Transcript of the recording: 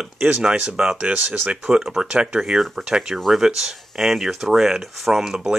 What is nice about this is they put a protector here to protect your rivets and your thread from the blade.